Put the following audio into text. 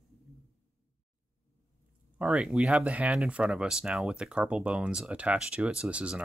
All right, we have the hand in front of us now with the carpal bones attached to it. So this is an